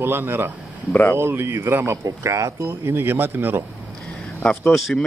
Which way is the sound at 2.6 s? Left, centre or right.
Right.